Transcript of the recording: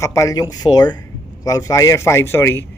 Kapal yung 4, Cloudflyer 5, sorry.